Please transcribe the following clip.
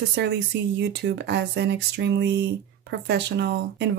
Necessarily see YouTube as an extremely professional environment.